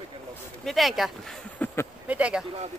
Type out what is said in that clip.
Mitenkä? Mitenkä?